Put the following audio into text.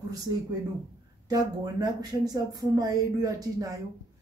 Sei kwedu tagona kushandisa pfuma yedu yatinayo.